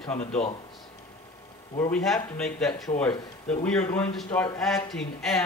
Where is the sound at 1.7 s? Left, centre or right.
Centre.